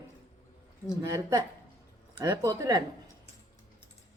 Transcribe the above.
നേരത്തെ അത് പോത്തില്ലായിരുന്നു.